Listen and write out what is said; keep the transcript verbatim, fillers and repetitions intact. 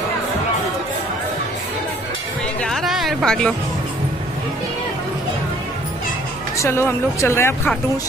जा रहा है, भाग लो। चलो हम लोग चल रहे हैं अब खाटू।